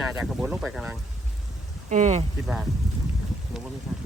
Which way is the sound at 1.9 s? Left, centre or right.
Right.